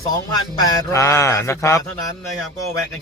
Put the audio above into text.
2,800 นะครับ เท่านั้นนะครับก็แวะกัน